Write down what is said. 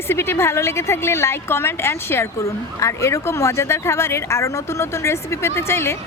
রেসিপিটি ভালো লেগে থাকলে like, comment and share করুন। আর এরকম মজাদার খাবারের আরও নতুন নতুন রেসিপি পেতে চাইলে